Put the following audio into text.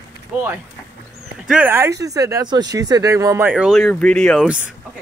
Boy. Dude, I actually said that's what she said during one of my earlier videos.